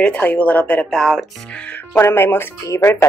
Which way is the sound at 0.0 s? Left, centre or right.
Centre.